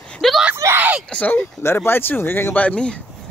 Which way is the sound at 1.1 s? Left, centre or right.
Centre.